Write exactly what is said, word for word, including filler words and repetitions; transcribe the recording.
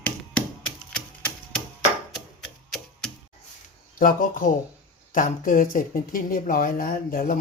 เราก็โขลกสามเกลือเสร็จเป็นที่เรียบร้อยแล้ว เดี๋ยวเรา